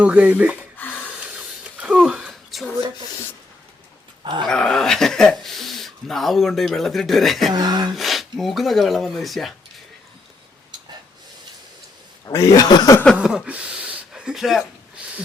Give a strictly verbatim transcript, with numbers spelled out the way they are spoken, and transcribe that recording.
കയ്യില്. ചൂടത്ത്. നാവ് കൊണ്ട് വെള്ളത്തിലിട്ട് വരെ മൂക്കുന്നൊക്കെ വെള്ളം വന്നു വിഷയ. അയ്യോ. പക്ഷേ.